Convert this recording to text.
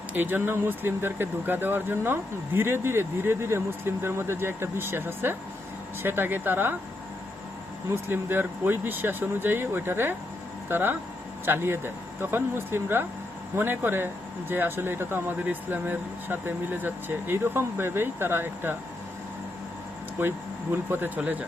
এই জন্য মুসলিমদেরকে ধোঁকা দেওয়ার জন্য ধীরে ধীরে ধীরে ধীরে মুসলিমদের মধ্যে যে একটা বিশ্বাস আছে সেটাকে তারা মুসলিমদের ওই বিশ্বাস অনুযায়ী ওইটারে তারা চালিয়ে দেয়। তখন মুসলিমরা মনে করে যে আসলে এটা তো আমাদের ইসলামের সাথে মিলে যাচ্ছে, এইরকম ভেবেই তারা একটা ওই ভুল পথে চলে যায়।